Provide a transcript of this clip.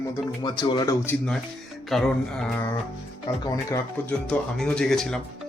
মতন ঘুমাচ্ছে বলাটা উচিত নয়, কারণ কালকে অনেক রাত পর্যন্ত আমিও জেগেছিলাম।